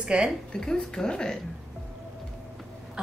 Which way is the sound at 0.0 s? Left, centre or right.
Centre.